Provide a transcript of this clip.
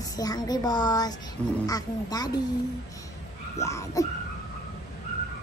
Si Hungry Boss, and aking daddy. Yan.